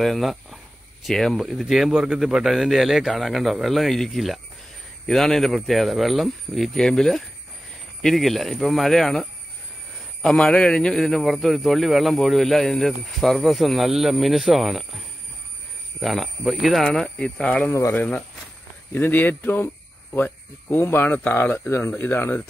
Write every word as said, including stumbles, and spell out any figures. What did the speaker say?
പറയുന്ന ചേമ്പ്. ഇത് ചേമ്പ് വർഗത്തിൽപ്പെട്ട ഇതിന്റെ ഇലയെ കാണാൻ കണ്ടോ, വെള്ളം ഇരിക്കില്ല. ഇതാണ് ഇതിന്റെ പ്രത്യേകത, വെള്ളം ഈ ചേമ്പിൽ ഇരിക്കില്ല. ഇപ്പം മഴയാണ്, ആ മഴ കഴിഞ്ഞു ഇതിന് പുറത്തൊരു തുള്ളി വെള്ളം പോലുമില്ല. ഇതിന്റെ സർഫസ് നല്ല മിനുസമാണ് കാണാം. അപ്പോൾ ഇതാണ് ഈ താളെന്ന് പറയുന്ന ഇതിന്റെ ഏറ്റവും കൂമ്പാണ് താള്. ഇതുണ്ട്, ഇതാണ്.